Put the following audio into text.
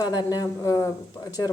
സാധാരണ.